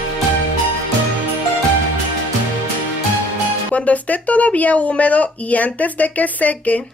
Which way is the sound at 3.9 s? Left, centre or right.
Left.